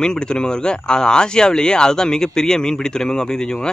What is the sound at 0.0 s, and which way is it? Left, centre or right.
Speech, centre.